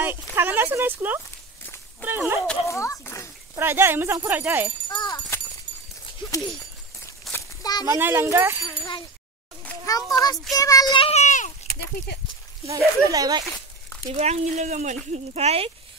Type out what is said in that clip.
थागोन ना सना स्कुलाव? फरायगोन ना? फरायदै, मोजां फरायदै। मा नायलांदो। हम पहुंचने वाले हैं। नै फैलायबाय, बेबो आंनि लोगोमोन। ओमफ्राय।